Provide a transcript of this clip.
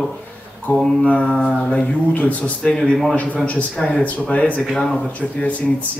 Con l'aiuto e il sostegno dei monaci francescani del suo paese che l'hanno per certi versi iniziato.